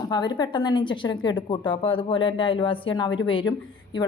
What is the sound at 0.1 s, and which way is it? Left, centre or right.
A woman's voice, centre.